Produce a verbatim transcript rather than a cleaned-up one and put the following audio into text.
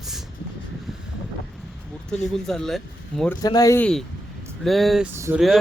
मूर्त निघून चाललाय. मूर्त नाही, ले सूर्य.